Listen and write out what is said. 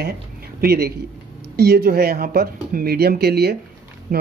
हैं। तो ये देखिए, ये जो है यहाँ पर मीडियम के लिए।